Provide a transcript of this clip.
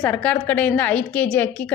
ಸರ್ಕಾರದ ಕಡೆಯಿಂದ 5 ಕೆಜಿ ಅಕ್ಕಿ.